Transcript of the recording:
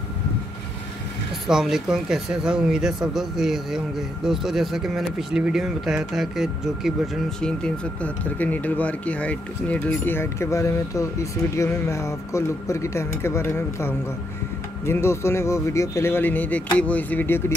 अस्सलाम वालेकुम, कैसे हैं सब? उम्मीद है सब दोस्त खैरियत से होंगे। दोस्तों, जैसा कि मैंने पिछली वीडियो में बताया था कि जो कि बटन मशीन 373 के नीडल बार की हाइट, नीडल की हाइट के बारे में, तो इस वीडियो में मैं आपको लूपर की टाइमिंग के बारे में बताऊंगा। जिन दोस्तों ने वो वीडियो पहले वाली नहीं देखी वो इस वीडियो की।